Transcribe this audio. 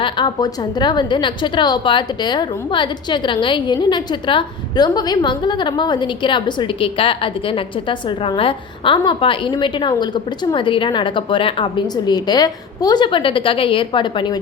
அப்போது சந்திரா வந்து நட்சத்திராவை பார்த்துட்டு ரொம்ப அதிர்ச்சியாகிறாங்க. என்ன நட்சத்திரா ரொம்பவே மங்களகரமாக வந்து நிற்கிற அப்படின்னு சொல்லிட்டு கேட்க, அதுக்கு நட்சத்திரா சொல்கிறாங்க, ஆமாப்பா இனிமேட்டு நான் உங்களுக்கு பிடிச்ச மாதிரி தான் நடக்க போகிறேன் அப்படின்னு சொல்லிட்டு பூஜை பண்ணுறதுக்காக ஏற்பாடு பண்ணி.